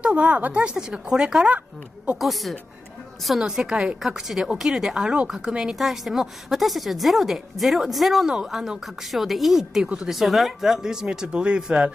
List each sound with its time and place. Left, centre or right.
0.0 s speech: right
2.1 s a woman's voice: centre
5.8 s a woman's voice: centre